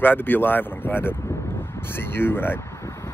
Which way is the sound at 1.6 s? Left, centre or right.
Left.